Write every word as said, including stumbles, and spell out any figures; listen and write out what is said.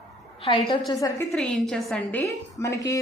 Height వచ్చేసరికి three inches అండి మనకి.